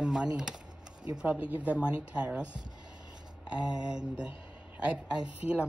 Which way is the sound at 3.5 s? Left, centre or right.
Centre.